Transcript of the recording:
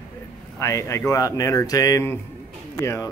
I go out and entertain, you know,